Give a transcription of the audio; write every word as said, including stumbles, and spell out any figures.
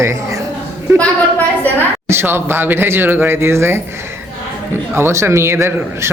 পাগল পাইছে না। সব ভাবিরাই শুরু করে দিয়েছে। অবশ্য মেয়েদের।